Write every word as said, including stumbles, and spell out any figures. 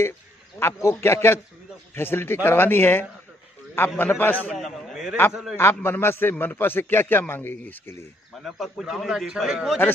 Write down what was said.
आपको क्या क्या फैसिलिटी करवानी है? आप मनपा आप आप मनपा से मनपा से क्या क्या मांगेंगे इसके लिए? मनपा कुछ नहीं दे पाएगी। अरे।